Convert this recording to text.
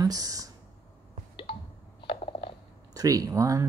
3. 1,